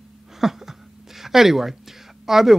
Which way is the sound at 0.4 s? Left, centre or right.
Centre.